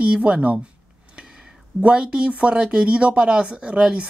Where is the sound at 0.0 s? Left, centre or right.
Right.